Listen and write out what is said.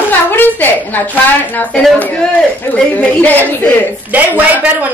Like, what is that? And I tried it and I said, And it was good. It was good. They way better when